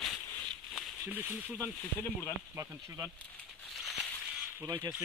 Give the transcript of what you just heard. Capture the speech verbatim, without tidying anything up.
Şimdi şunu şuradan keselim buradan. Bakın şuradan. Buradan kestik.